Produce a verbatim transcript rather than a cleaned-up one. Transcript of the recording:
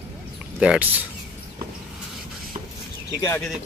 That's. ठीक है, आगे देखो।